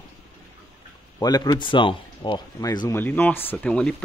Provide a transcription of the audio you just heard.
Olha a produção. Ó, tem mais uma ali. Nossa, tem uma ali.